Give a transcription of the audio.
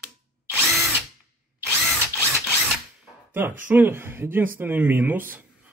Так, что единственный минус.